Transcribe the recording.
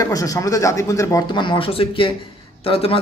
প্রশ্ন, সম্মিলিত জাতিপুঞ্জের বর্তমান মহাসচিবকে? তাহলে তোমরা